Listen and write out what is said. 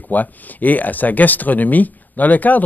Et à sa gastronomie dans le cadre